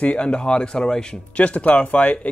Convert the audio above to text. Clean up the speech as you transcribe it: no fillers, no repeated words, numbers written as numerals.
under hard acceleration. Just to clarify, it